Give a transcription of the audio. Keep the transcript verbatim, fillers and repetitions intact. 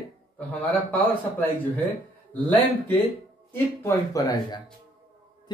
तो हमारा power supply जो है लैंप के एक पॉइंट पर आएगा।